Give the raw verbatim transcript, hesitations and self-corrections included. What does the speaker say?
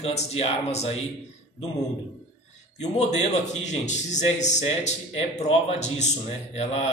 De armas aí do mundo. E o modelo aqui, gente, X R sete é prova disso, né? Ela